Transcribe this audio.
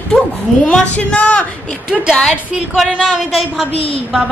একটু ঘুম আসে না, একটু টায়ার্ড ফিল করে না, আমি তাই ভাবি বাবা।